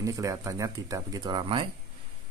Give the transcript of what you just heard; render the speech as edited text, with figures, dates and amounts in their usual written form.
Ini kelihatannya tidak begitu ramai.